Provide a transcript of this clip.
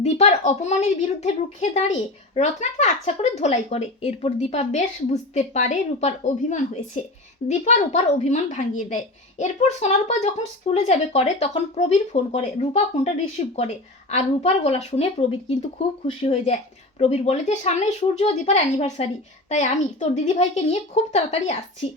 দীপার অপমানের বিরুদ্ধে রুখে দাঁড়িয়ে রত্নাকে আচ্ছা করে ধোলাই করে। এরপর দীপা বেশ বুঝতে পারে রূপার অভিমান হয়েছে। দীপা রূপার অভিমান ভাঙিয়ে দেয়। এরপর সোনারূপা যখন স্কুলে যাবে করে তখন প্রবীর ফোন করে। রূপা ফোনটা রিসিভ করে আর রূপার গলা শুনে প্রবীর কিন্তু খুব খুশি হয়ে যায়। প্রবীর বলে যে সামনে সূর্য ও দীপার অ্যানিভার্সারি, তাই আমি তোর দিদিভাইকে নিয়ে খুব তাড়াতাড়ি আসছি।